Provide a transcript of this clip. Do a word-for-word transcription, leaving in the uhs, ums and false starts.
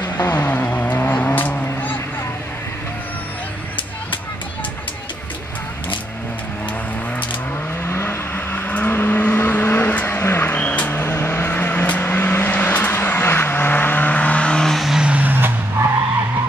(no speech)